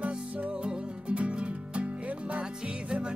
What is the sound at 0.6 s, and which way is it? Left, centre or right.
Music, right.